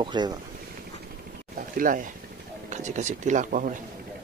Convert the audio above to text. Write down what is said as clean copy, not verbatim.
ꯍꯧꯈ꯭ꯔꯦꯕ꯫ ꯂꯥꯛꯇꯤ ꯂꯥꯛꯑꯦ, ꯈꯖꯤꯛ ꯈꯖꯤꯛꯇꯤ ꯂꯥꯛꯄ ꯍꯧꯔꯦ꯫